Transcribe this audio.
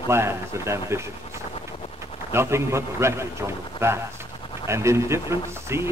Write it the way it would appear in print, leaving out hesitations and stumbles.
Plans and ambitions. Nothing but wreckage on the vast and indifferent sea.